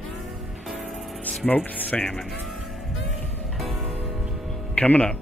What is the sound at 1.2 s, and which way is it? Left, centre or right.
Music, left.